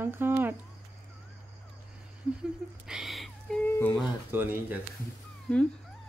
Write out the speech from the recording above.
องคลอด ผมว่าตัวนี้จะ หืม